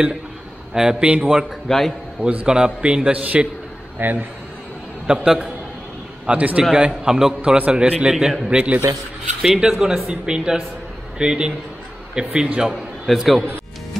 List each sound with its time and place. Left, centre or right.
0.7 s a man's voice: right
1.7 s a man's voice: centre
2.2 s a man's voice: centre
4.0 s a man's voice: right
5.0 s a man's voice: centre
6.3 s a man's voice: right
6.7 s speech: centre
7.4 s a man's voice: right
8.1 s speech: centre
8.5 s a man's voice: right
9.4 s speech: centre
12.6 s a man's voice: centre